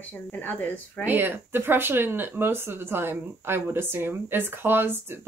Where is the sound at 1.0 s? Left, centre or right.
Right.